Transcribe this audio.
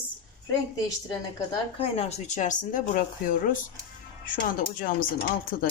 Renk değiştirene kadar kaynar su içerisinde bırakıyoruz. Şu anda ocağımızın altı da